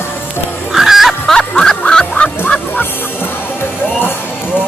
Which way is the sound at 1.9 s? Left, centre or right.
Centre.